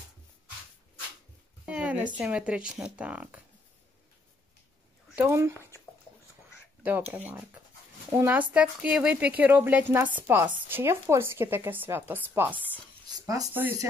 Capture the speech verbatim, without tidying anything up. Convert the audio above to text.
Не, не симетрично, так. Тон. Добре, Марк. У нас такі випіки роблять на Спас. Чи є в польське таке свято? Спас? Spas to jest.